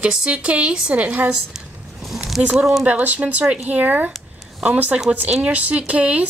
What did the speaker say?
A suitcase, and it has these little embellishments right here, almost like what's in your suitcase.